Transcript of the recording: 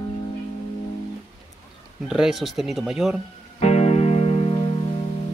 Re sostenido mayor.